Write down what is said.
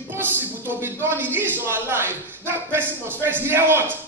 Impossible to be done in his or her life, that person must first hear what?